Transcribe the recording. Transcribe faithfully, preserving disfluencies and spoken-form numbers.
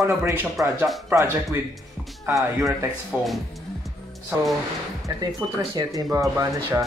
Collaboration project, project with uh, Uratex Foam. So, ito yung footrest niya, ito yung bababa na siya.